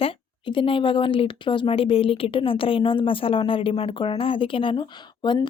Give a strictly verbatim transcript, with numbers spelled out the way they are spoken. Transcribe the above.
ಇದನ್ನು ಇವಾಗ ಒಂದು ಲಿಡ್ ಕ್ಲೋಸ್ ಮಾಡಿ ಬೇಯಲಿಕ್ಕಿಟ್ಟು ನಂತರ ಇನ್ನೊಂದು ಮಸಾಲವನ್ನು ರೆಡಿ ಮಾಡ್ಕೊಳ್ಳೋಣ. ಅದಕ್ಕೆ ನಾನು ಒಂದು.